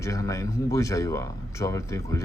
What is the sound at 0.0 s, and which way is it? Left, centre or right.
Speech, centre.